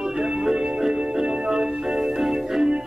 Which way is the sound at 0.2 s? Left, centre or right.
Centre.